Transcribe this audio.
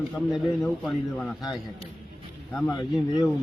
તમને બેને ઉપાડી લેવાના થાય છે કે અમારે જીમ રહેવું.